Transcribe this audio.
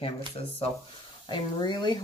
Canvases. So I'm really